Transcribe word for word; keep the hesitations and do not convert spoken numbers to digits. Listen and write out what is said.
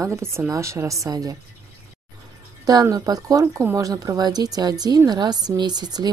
Понадобится нашей рассаде. Данную подкормку можно проводить один раз в месяц, либо